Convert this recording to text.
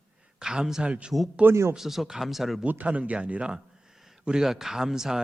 감사할 조건이 없어서 감사를 못하는 게 아니라 우리가 감사.